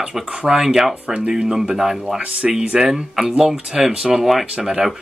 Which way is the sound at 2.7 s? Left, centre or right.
Centre.